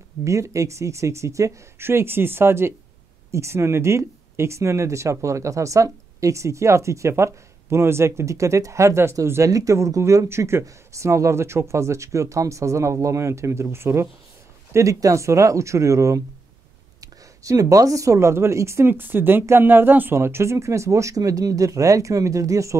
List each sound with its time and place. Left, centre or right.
0.2 s speech: right